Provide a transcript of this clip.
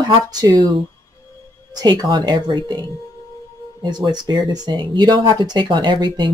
Have to take on everything, is what Spirit is saying. You don't have to take on everything.